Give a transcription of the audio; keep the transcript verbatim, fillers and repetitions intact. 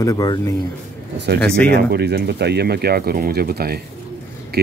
वाले बर्ड नहीं है। ऐसे ही सर जी, मैंने है ना? आपको रीज़न बताई है, मैं क्या करूँ, मुझे बताएं।